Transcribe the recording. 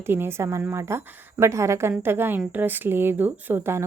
తినేసామన్నమాట. But హరకంతగా interest లేదు. So తను.